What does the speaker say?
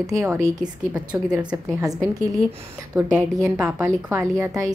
थे और एक इसके बच्चों की तरफ से अपने हस्बैंड के लिए, तो डैडी एंड पापा लिखवा लिया था।